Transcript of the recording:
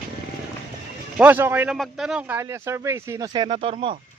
Boss, okay lang magtanong, Kalye Survey, sino senator mo?